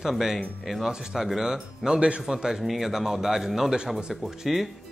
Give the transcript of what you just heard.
Também em nosso Instagram. Não deixe o fantasminha da maldade não deixar você curtir.